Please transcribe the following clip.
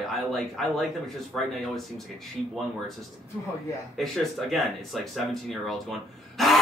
I like them. It's just Fright Night always seems like a cheap one where it's just Oh yeah. It's just, again, it's like 17-year-olds going,